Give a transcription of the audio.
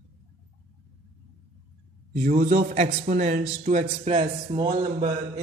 Use of exponents to express small number.